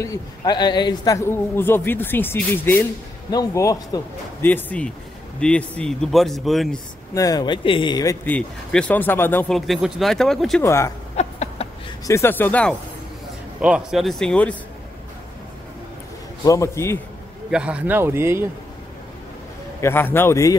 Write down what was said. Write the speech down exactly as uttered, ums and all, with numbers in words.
Ele está, os ouvidos sensíveis dele não gostam desse, desse, do Boris Bunnies. Não, vai ter, vai ter. O pessoal no Sabadão falou que tem que continuar, então vai continuar. Sensacional. Ó, senhoras e senhores, vamos aqui agarrar na orelha. Agarrar na orelha.